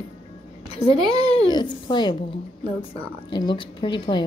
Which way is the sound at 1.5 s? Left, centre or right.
Centre.